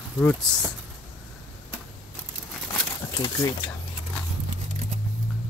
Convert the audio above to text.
Roots. Okay, great.